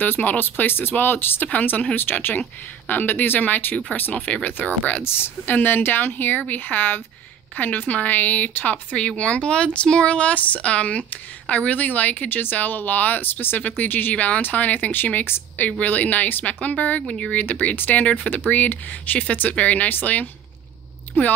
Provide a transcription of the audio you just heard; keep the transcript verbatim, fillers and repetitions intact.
Those models placed as well. It just depends on who's judging. Um, but these are my two personal favorite thoroughbreds. And then down here we have kind of my top three warmbloods, more or less. Um, I really like Giselle a lot, specifically Gigi Valentine. I think she makes a really nice Mecklenburg. When you read the breed standard for the breed, she fits it very nicely. We